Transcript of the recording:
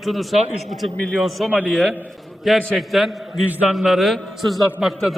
Tunus'a, 3,5 milyon Somali'ye gerçekten vicdanları sızlatmaktadır.